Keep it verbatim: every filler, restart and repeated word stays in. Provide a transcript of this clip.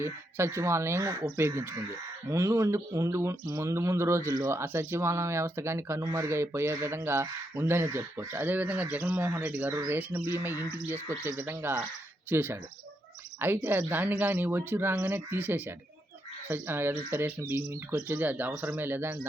సచివాలయం ఉపయోగించుకుంది. ముందు ఉండు ముందు ముందు ముందు రోజుల్లో ఆ సచివాలయం వ్యవస్థ కానీ కనుమరుగైపోయే విధంగా ఉందని చెప్పుకోవచ్చు. అదేవిధంగా జగన్మోహన్ రెడ్డి గారు రేషన్ బియ్యమే ఇంటికి తీసుకొచ్చే విధంగా చేశాడు. అయితే దాన్ని కానీ వచ్చి రాగానే తీసేశాడు. ఏదైతే రేషన్ బియ్యం ఇంటికి వచ్చేది అది అవసరమే లేదా.